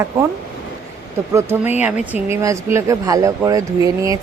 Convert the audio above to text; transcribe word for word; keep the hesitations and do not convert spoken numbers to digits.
থাকুন। তো প্রথমেই আমি চিংড়ি মাছগুলোকে ভালো করে ধুয়ে নিয়েছি।